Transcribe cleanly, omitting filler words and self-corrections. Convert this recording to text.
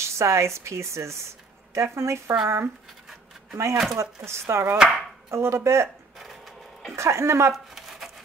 Size pieces. Definitely firm. Might have to let this thaw out a little bit. I'm cutting them up.